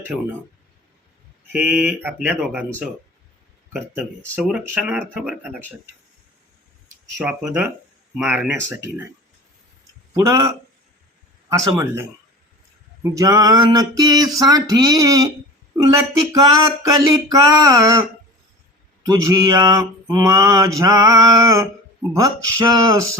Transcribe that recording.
ठेवणं हे आपल्या दोघांचं कर्तव्य, संरक्षणार्थ बरं का, लक्षात ठेव, श्वापद मारण्यासाठी नाही. पुढं असं म्हणलंय, जानकीसाठी लतिका कलिका तुझिया माझ्या भक्ष.